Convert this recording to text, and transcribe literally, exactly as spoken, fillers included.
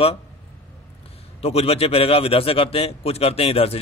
तो कुछ बच्चे पैराग्राफ इधर से करते हैं, कुछ करते हैं इधर से।